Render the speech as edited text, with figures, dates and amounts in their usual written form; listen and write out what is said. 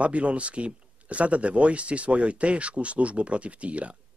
Babilonski zadade vojsci svojoj tešku službu protiv Tira.